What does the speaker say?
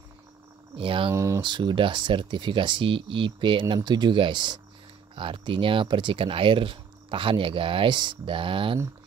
Yang sudah sertifikasi IP67 guys. Artinya percikan air tahan ya guys. Dan